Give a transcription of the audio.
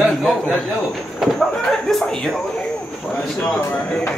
That's yellow. No, this ain't yellow, nigga.